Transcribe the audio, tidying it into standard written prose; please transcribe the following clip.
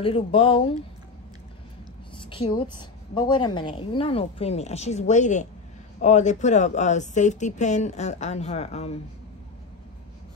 Little bow. It's cute. But wait a minute. You're not no preemie. And she's waiting. Oh, they put a safety pin on her.